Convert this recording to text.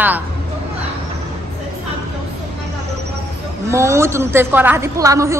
Muito, não teve coragem de pular no rio.